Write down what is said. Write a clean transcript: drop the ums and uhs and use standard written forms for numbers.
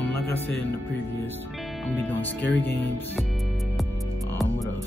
Like I said in the previous, I'm gonna be doing scary games. What else?